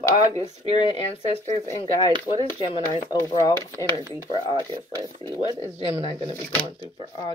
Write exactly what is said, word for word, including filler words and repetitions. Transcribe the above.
August, spirit, ancestors, and guides. What is Gemini's overall energy for August? Let's see. What is Gemini gonna be going through for August?